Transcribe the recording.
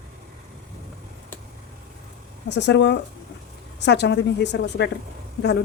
असं सर्व साच्यामध्ये मी हे सर्व असं बॅटर घालून.